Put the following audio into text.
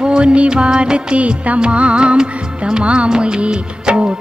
वो निवारते तमाम तमाम ये।